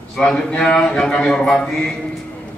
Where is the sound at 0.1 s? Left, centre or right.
Centre.